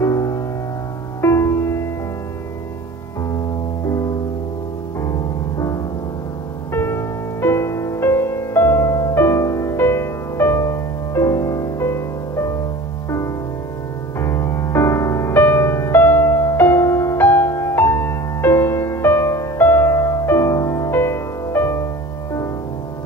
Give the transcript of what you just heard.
(no speech)